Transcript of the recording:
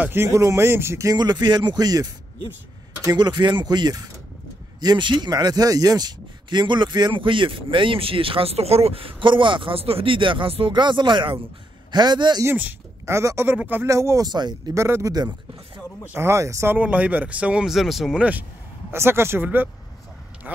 كي نقولوا ما يمشي، كي نقول لك فيها المكيف يمشي، كي نقول لك فيها المكيف يمشي معناتها يمشي. كي نقول لك فيها المكيف ما يمشيش، خاصته courroie، خاصته حديده، خاصته غاز، الله يعاونه. هذا يمشي، هذا اضرب القفله هو والصايل يبرد قدامك. هاي صال والله يبارك، سووا مازال ما سموناش. سكر شوف الباب.